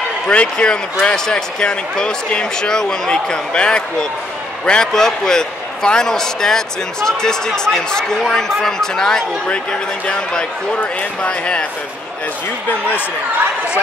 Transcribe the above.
Break here on the Brasstacks Accounting post-game show. When we come back, we'll wrap up with final stats and statistics and scoring from tonight. We'll break everything down by quarter and by half as you've been listening.